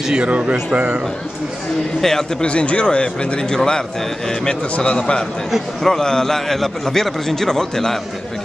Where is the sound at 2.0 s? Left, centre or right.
Centre.